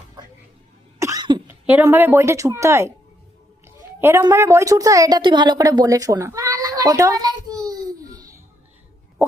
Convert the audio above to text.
এরম ভাবে বইটা ছুটতে হয়, এরম ভাবে বই ছুটতে হয়, এটা তুই ভালো করে বলে শোনা। ওটো।